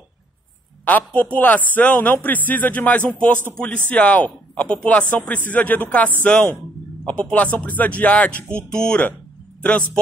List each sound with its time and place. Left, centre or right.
0.8 s a man's voice: left